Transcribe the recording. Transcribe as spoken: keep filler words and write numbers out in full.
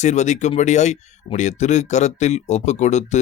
ஆசீர்வதிக்கும்படியாய் உம்முடைய திருக்கரத்தில் ஒப்பு கொடுத்து.